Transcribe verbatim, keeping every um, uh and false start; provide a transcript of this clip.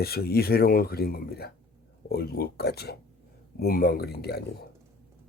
이소룡을 그린 겁니다. 얼굴까지. 몸만 그린 게 아니고.